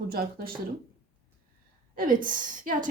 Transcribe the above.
Burcu arkadaşlarım. Evet, gerçekten.